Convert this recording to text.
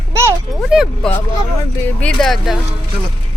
ওরে বাবা, আমার বেবি দাদা। চলো।